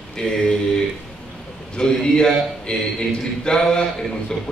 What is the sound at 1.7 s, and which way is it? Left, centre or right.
A man's voice, left.